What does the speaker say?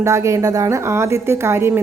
ഉണ്ടാകേണ്ടതാണ് ആദ്യത്തെ കാര്യം.